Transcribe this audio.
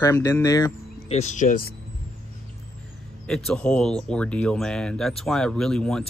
Crammed in there. It's a whole ordeal, man. That's why I really want